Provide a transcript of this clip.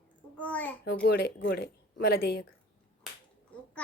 हो, गोड आहे, गोड आहे. मला दे एक.